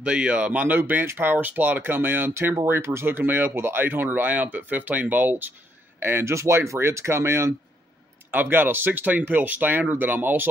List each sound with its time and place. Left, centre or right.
0.0 s speech: centre
6.0 s speech: right
8.3 s speech: right